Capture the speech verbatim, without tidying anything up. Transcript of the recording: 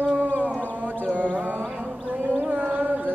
Trưởng.